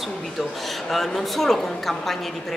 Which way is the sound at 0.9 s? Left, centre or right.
Centre.